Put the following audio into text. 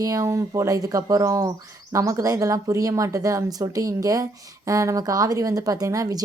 போல் இதுக்கப்புறம் நமக்கு தான் இதெல்லாம் புரிய மாட்டுது அப்படின்னு சொல்லிட்டு இங்கே நம்ம காவேரி வந்து பார்த்திங்கன்னா விஜய்.